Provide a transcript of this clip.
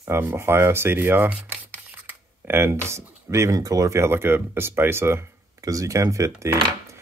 higher CDR, and it'd be even cooler if you had like a spacer, because you can fit the